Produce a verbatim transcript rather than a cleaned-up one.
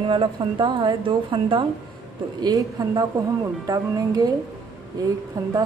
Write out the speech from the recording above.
वाला फंदा है दो फंदा, तो एक फंदा को हम उल्टा बुनेंगे, एक फंदा।